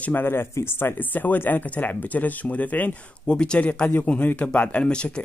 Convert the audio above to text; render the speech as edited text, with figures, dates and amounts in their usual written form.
اعتماد عليها في style الاستحواذ، لأنك تلعب بثلاثة مدافعين، وبالتالي قد يكون هناك بعض المشاكل.